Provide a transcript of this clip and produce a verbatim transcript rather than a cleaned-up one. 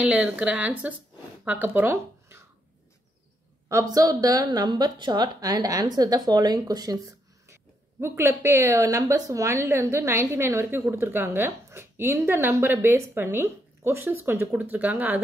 இருக்கிற ஆன்சர்ஸ் பார்க்க போகிறோம். Observe the number chart and answer the following questions. புக்கில் பே நம்பர்ஸ் ஒன்லேருந்து நைன்டி நைன் வரைக்கும் கொடுத்துருக்காங்க. இந்த நம்பரை பேஸ் பண்ணி கொஷின்ஸ் கொஞ்சம் கொடுத்துருக்காங்க. அதை.